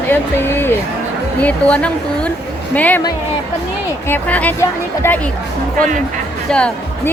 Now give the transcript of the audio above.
FC นี่ตัวนั่งพื้น แม่มาแอบกันนี่ แอบข้างแอดย่านี่ก็ได้อีกคนหนึ่งจะนี่